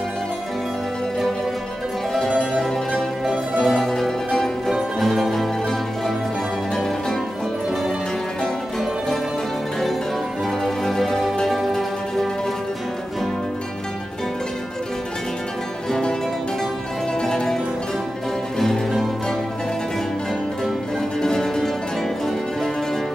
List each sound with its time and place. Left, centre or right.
3.6 s mandolin: centre
4.6 s music: centre
10.6 s music: centre
17.2 s music: centre
18.6 s music: centre
21.2 s music: centre